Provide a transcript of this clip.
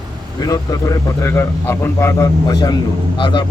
विनोद कथोरे, पत्रकार. आपण पाहतात मशाल न्यूज. आज आपण.